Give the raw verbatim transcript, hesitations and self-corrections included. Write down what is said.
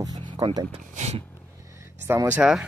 Contento. Estamos a